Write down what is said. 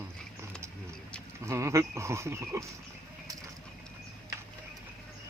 พริก